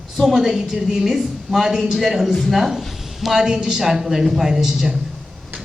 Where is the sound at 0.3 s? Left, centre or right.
Centre.